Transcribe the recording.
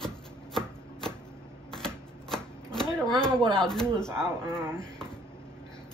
Later on, what I'll do is I'll